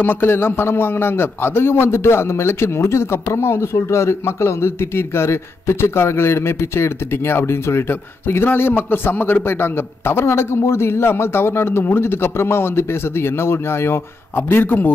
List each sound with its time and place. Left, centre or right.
0.0 s a man's voice: left